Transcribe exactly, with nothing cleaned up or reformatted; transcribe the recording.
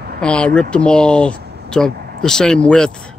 Uh, ripped them all to the same width.